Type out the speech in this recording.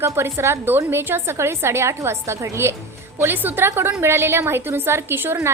परिसरात 2 मेच्या सकाळी 8:30 वाजता घडली आहे. पोलीस सूत्राकडून मिळालेल्या माहितीनुसार किशोर.